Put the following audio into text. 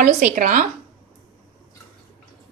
சேர்க்கலாம்.